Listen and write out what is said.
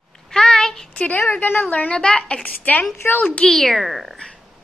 Hi, today we're going to learn about existential gear.